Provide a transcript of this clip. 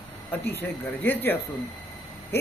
अतिशय गरजेचे असून हे.